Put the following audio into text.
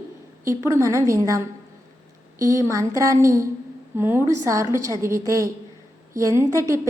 ఇప్పుడు మనం విందాం. ఈ మంత్రాన్ని 3 సార్లు చదివితే ఎంతటి